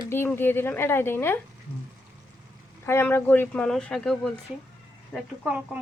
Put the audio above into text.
ডিম দিয়ে দিলাম, এটাই দেই না ভাই, আমরা গরিব মানুষ, আগেও বলছি একটু কম কম।